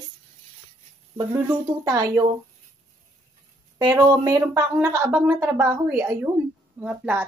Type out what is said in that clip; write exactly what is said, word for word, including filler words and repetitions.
Magluluto tayo. Pero meron pa akong nakaabang na trabaho eh. Ayun, mga plato.